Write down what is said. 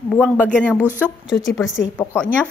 Buang bagian yang busuk, cuci bersih. Pokoknya